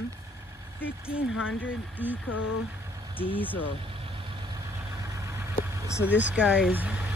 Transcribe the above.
1500 EcoDiesel. So this guy is